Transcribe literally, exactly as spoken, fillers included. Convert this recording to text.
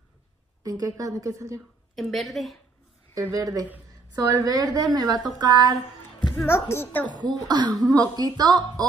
¿En qué, en qué salió? En verde. El verde. So, el verde me va a tocar Moquito. Ju- moquito.